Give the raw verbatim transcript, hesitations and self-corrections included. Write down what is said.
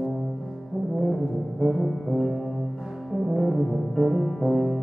(no speech)